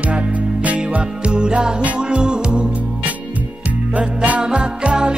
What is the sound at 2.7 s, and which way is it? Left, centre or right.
Music, right.